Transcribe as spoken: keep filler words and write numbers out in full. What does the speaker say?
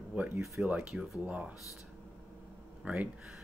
What you feel like you have lost, right?